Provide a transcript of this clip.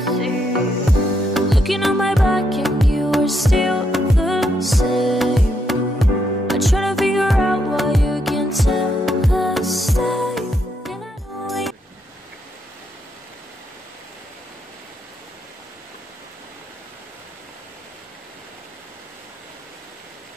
Looking on my back and you are still the same. I try to figure out why you can't tell us stay. And I know.